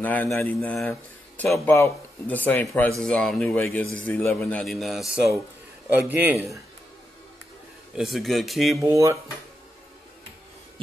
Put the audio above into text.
$9.99 to about the same price as Neweg is $11.99. So again, it's a good keyboard.